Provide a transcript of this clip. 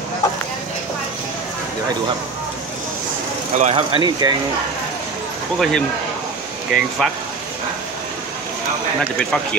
เดี๋ยวให้ดูครับ อร่อยครับ อันนี้แกง ผมก็ชิม แกงฟัก น่าจะเป็นฟักเขียว